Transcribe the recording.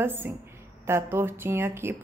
Assim, tá tortinho aqui.